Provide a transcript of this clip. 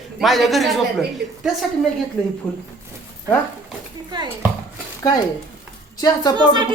माझ्या घरी झोपलं, त्यासाठी मी घेतलं हे फुल. हा. काय? काय आहे? चहाचा पावडर.